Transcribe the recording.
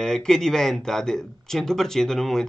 Che diventa 100% nel momento.